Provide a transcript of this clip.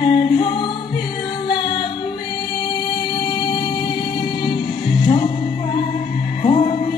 And hope you love me. Don't cry for me.